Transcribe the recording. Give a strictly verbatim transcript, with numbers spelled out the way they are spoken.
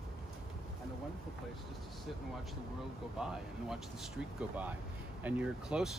And a wonderful place just to sit and watch the world go by and watch the street go by. And you're close.